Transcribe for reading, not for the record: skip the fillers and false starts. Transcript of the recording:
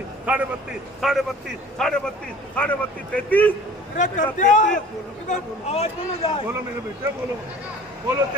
32.5, 32.5, 32.5, 32.5, 33। अरे कर दिया। आवाज बोलो जाए। बोलो मेरे बेटे, बोलो बोलो।